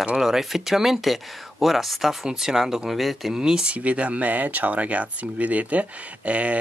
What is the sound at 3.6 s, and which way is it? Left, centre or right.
Speech, right.